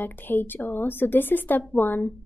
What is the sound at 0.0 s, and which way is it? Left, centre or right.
A woman's voice, left.